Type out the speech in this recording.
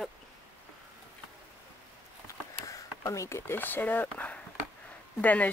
Let me get this set up. Then there's